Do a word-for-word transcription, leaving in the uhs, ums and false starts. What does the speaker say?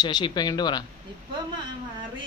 ശേഷം ഇപ്പം എങ്ങനെയുണ്ട് പറ. ഇപ്പൊ മാ- മാറി.